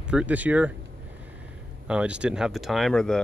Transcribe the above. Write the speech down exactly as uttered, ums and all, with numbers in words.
Fruit this year. Uh, I just didn't have the time or the